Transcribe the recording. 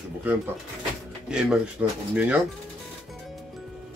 Śrubokręta. Nie wiem, jak się to odmienia.